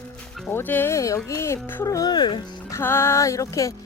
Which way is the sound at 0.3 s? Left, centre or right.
Centre.